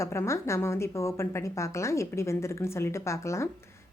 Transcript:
அப்புறமா நம்ம வந்து இப்போ ஓப்பன் பண்ணி பார்க்கலாம், எப்படி வெந்திருக்குன்னு சொல்லிட்டு பார்க்கலாம்.